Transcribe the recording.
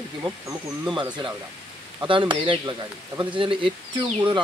ഇരിക്കുമ്പം നമുക്കൊന്നും മനസ്സിലാവില്ല. അതാണ് മെയിനായിട്ടുള്ള കാര്യം. അപ്പം എന്താ വെച്ച് കഴിഞ്ഞാൽ ഏറ്റവും കൂടുതൽ.